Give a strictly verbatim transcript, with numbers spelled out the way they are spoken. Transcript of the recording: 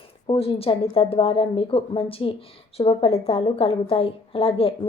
పూజించండి. తద్వారా మీకు మంచి శుభ ఫలితాలు కలుగుతాయి. అలాగే.